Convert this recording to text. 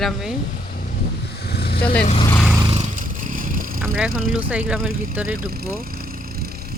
গ্রামে। চলেন আমরা এখন লুসাই গ্রামের ভিতরে ঢুকবো।